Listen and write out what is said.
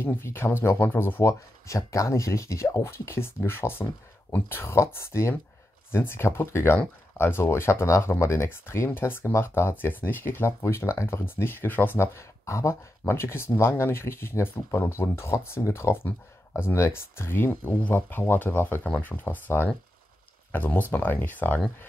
Irgendwie kam es mir auch manchmal so vor, ich habe gar nicht richtig auf die Kisten geschossen und trotzdem sind sie kaputt gegangen. Also ich habe danach nochmal den extremen Test gemacht, da hat es jetzt nicht geklappt, wo ich dann einfach ins Nichts geschossen habe. Aber manche Kisten waren gar nicht richtig in der Flugbahn und wurden trotzdem getroffen. Also eine extrem overpowerte Waffe, kann man schon fast sagen. Also muss man eigentlich sagen.